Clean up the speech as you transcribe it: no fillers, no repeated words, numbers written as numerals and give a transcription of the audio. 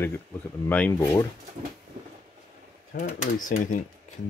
Look at the main board. Can't really see anything.